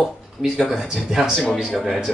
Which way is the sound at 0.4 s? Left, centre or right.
Centre.